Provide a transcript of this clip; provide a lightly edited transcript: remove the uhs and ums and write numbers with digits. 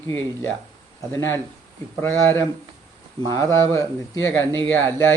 യില്ല. അതിനാൽ ഇപ്രകാരം മാതാവ് നിത്യകന്യക.